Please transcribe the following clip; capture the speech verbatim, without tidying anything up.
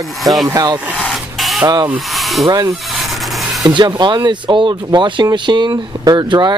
Um, house. Um, run and jump on this old washing machine or dryer.